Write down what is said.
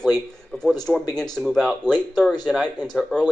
Before the storm begins to move out late Thursday night into early.